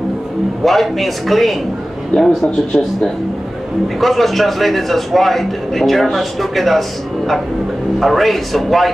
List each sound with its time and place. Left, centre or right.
0.7 s a man's voice: centre
8.0 s a man's voice: centre